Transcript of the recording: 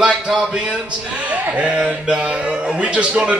Blacktop ends, and we just going to